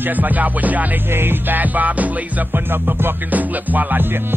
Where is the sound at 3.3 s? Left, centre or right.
Right.